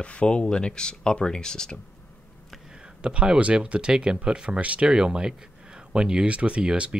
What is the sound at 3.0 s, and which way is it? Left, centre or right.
Speech, centre.